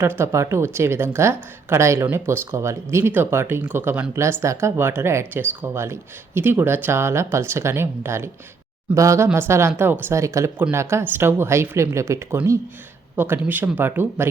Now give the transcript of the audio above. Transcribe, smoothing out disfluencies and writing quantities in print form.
వాటర్తో పాటు వచ్చే విధంగా కడాయిలోనే పోసుకోవాలి. దీనితో పాటు ఇంకొక 1 గ్లాస్ దాకా వాటర్ యాడ్ చేసుకోవాలి. ఇది కూడా చాలా పల్చగానే ఉండాలి. బాగా మసాలా అంతా ఒకసారి కలుపుకున్నాక స్టవ్ హై ఫ్లేమ్లో పెట్టుకొని ఒక నిమిషం పాటు.